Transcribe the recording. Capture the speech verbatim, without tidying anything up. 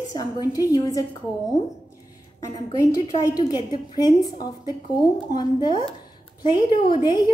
So I'm going to use a comb and I'm going to try to get the prints of the comb on the Play-Doh. There you